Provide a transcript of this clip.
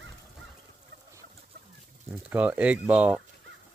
It's called egg ball.